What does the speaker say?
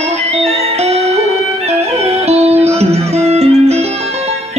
(no speech)